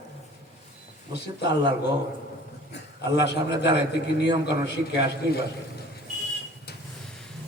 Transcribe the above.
মসজিদ তো আল্লাহর ঘর, আল্লাহর সামনে দাঁড়াইতে কি নিয়ম কানুন শিখে আসতেই পারে।